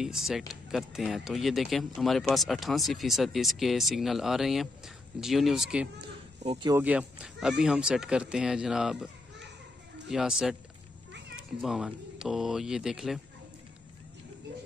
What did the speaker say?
Set करते हैं। तो ये देखें, हमारे पास 88% इसके सिग्नल आ रहे हैं जियो न्यूज़ के। ओके हो गया। अभी हम सेट करते हैं जनाब या सेट 52। तो ये देख लें।